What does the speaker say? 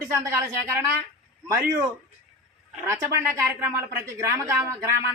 సంతకాల సేకరణ మరియు రచ్చబండ కార్యక్రమాలు ప్రతి గ్రామాన.